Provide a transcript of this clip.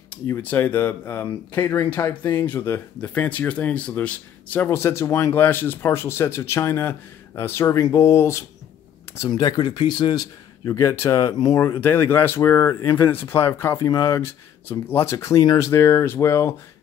You would say the catering type things or the fancier things. So there's several sets of wine glasses, partial sets of china, serving bowls, some decorative pieces. You'll get more daily glassware, infinite supply of coffee mugs, some lots of cleaners there as well.